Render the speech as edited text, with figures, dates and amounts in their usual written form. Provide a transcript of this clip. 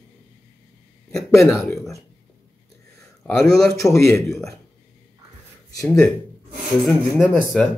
Hep beni arıyorlar. Arıyorlar, çok iyi ediyorlar. Şimdi sözünü dinlemezse.